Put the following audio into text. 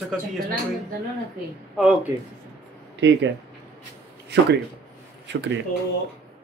की इसमें कोई। ओके, ठीक है, शुक्रिया शुक्रिया। तो।